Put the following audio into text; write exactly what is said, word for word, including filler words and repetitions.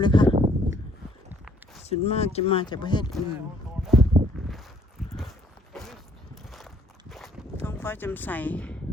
เลยค่ะ ส่วนมากจะมาจากประเทศอื่น ท้องฟ้าแจ่มใส